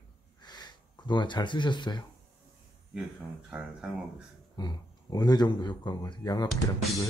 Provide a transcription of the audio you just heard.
그동안 잘 쓰셨어요? 예, 저는 잘 사용하고 있습니다. 어느 정도 효과인 것 같아요? 양압기랑 비교해?